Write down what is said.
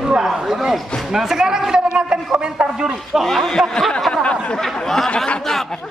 Sekarang kita dengarkan komentar juri. Wah, mantap.